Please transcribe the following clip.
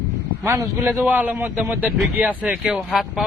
মানুষগুলো যে ওয়ালের মধ্যে মধ্যে ঢুকিয়ে আছে, কেউ হাত পা।